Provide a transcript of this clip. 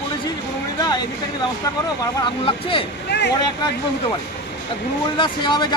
বলেছি যে গুণমণিদা, এদিকটা একটা ব্যবস্থা করো, বারবার আগুন লাগছে, পরে একটা বিপদ হতে পারে। তা গুণমণিদা সেভাবে।